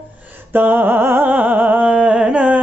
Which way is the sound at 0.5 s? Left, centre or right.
Right.